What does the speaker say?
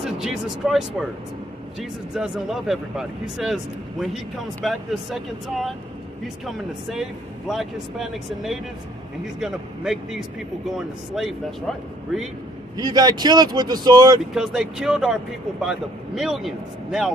Is Jesus Christ's words. Jesus doesn't love everybody. He says when he comes back the second time, he's coming to save black, Hispanics, and natives, and he's going to make these people go into slavery. That's right. Read. He that killeth with the sword. Because they killed our people by the millions. Now,